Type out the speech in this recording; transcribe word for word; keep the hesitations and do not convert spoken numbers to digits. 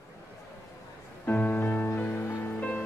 (no speech)